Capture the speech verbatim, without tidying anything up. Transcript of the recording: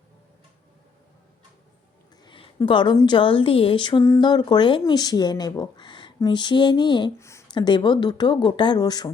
গরম জল দিয়ে সুন্দর করে মিশিয়ে নেব। মিশিয়ে নিয়ে দেব দুটো গোটা রসুন।